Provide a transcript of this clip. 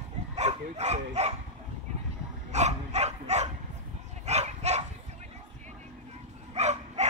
Good boy, stay.